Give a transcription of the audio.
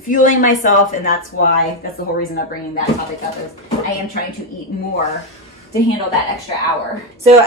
Fueling myself, and that's the whole reason I'm bringing that topic up, is I am trying to eat more to handle that extra hour. So